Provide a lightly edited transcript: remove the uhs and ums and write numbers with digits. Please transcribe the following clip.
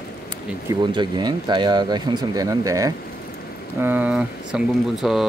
이 기본적인 다이아가 형성되는데 성분 분석.